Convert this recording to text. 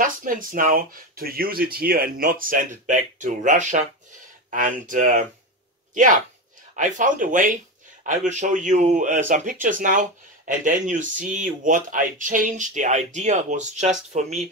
Adjustments now to use it here and not send it back to Russia. And yeah, I found a way. I will show you some pictures now, and then you see what I changed. The idea was just for me.